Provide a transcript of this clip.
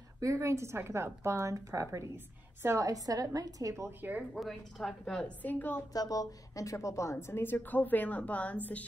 We are going to talk about bond properties. So I set up my table here. We're going to talk about single, double, and triple bonds. And these are covalent bonds. The